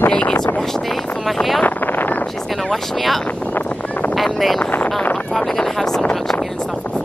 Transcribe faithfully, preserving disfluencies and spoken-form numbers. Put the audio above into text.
Today is wash day for my hair. She's gonna wash me up, and then um, I'm probably gonna have some jerk chicken and stuff before.